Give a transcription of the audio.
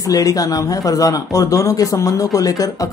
इस लेडी का नाम है फरजाना और दोनों के संबंधों को लेकर।